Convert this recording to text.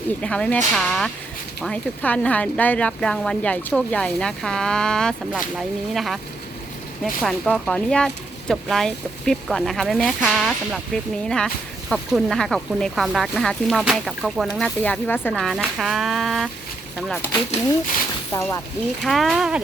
อีกนะคะแม่แม่ๆคะขอให้ทุกท่านนะคะได้รับรางวัลใหญ่โชคใหญ่นะคะสำหรับไลฟ์นี้นะคะ แม่ขวัญก็ขออนุญาตจบไลฟ์จบคลิปก่อนนะคะแม่แม่ๆคะสำหรับคลิปนี้นะคะ ขอบคุณนะคะ ขอบคุณในความรักนะคะ ที่มอบให้กับครอบครัวน้องนาตยาพิวัฒนานะคะสำหรับคลิปนี้ สวัสดีค่ะ